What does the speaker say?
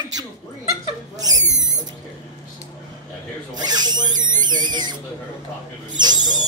Two breeds and varieties of terriers. And here's a wonderful way to begin, David, with a very popular show dog.